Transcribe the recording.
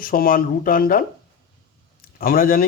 সমান root under, আমরা জানি।